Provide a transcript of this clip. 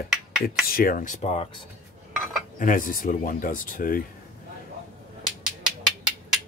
It's sharing sparks, and as this little one does too.